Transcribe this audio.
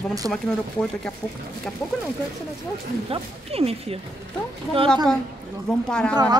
Vamos tomar aqui no aeroporto daqui a pouco. Daqui a pouco não, quero que você nós volta. Daqui a pouquinho, minha filha. Então, vamos lá vamos parar lá.